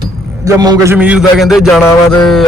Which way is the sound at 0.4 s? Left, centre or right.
Centre.